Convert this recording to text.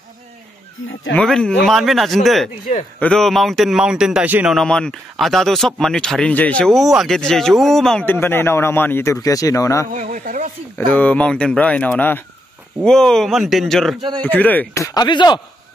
Moi bi man bi najane de. Etu mountain te aise ena hoina moikhan adha toh sob manu chari jaise. Oh, age te jaise. Oh, mountain phane ena hoina moikhan yate rukhi ase ena hoina. Etu mountain pra ena hoina. Wow, eman danger. Rukhibi de. Abizo.